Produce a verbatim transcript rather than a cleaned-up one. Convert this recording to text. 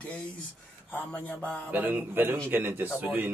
Days, amanye aba Vele vele ungene nje esizulwini.